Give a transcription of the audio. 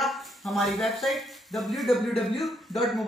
हमारी website www.